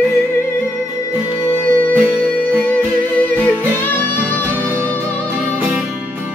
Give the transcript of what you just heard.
Yeah.